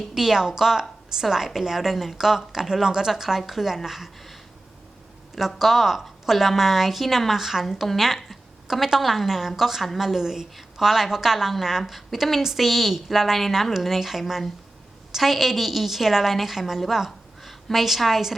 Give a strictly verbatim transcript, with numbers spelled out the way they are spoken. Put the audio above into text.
เดียวก็สลายไปแล้ว ดังนั้นก็การทดลองก็จะคลาดเคลื่อนนะคะ แล้วก็ผลไม้ที่นำมาคั้นตรงเนี้ยก็ไม่ต้องล้างน้ำก็คั้นมาเลย เพราะอะไร เพราะการล้างน้ำวิตามินซีละลายในน้ำหรือในไขมัน ใช่ เอ ดี อี เค ละลายในไขมันหรือเปล่า ไม่ใช่